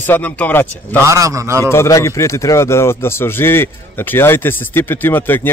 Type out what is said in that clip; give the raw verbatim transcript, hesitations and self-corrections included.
Sad nam to vraća. Naravno, naravno. I to, dragi prijatelji, treba da, da se oživi. Znači, javite se Stipetu, imate.